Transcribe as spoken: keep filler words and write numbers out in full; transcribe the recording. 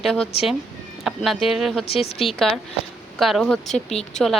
এটা হচ্ছে আপনাদের হচ্ছে স্টিকার, কারো হচ্ছে পিক চলে।